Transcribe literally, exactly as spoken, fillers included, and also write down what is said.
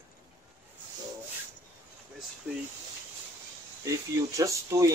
So basically, if you just doing